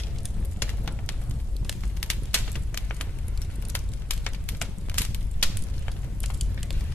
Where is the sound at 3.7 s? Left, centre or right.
Left.